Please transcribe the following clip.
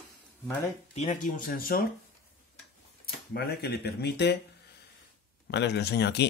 ¿Vale? Tiene aquí un sensor, ¿vale? Que le permite, ¿vale? Os lo enseño aquí.